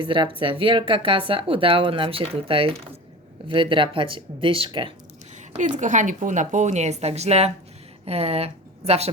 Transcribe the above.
Zdrapce wielka kasa. Udało nam się tutaj wydrapać dyszkę. Więc kochani, pół na pół, nie jest tak źle. Zawsze.